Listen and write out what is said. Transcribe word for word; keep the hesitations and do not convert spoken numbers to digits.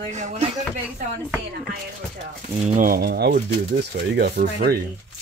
No, when I go to Vegas, I want to stay in a high-end hotel. No, I would do it this way. You got it for free.